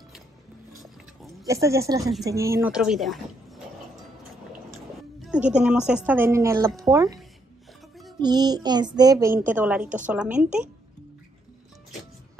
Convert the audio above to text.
Estas ya se las enseñé en otro video. Aquí tenemos esta de Ninel Lepore y es de 20 dolaritos solamente.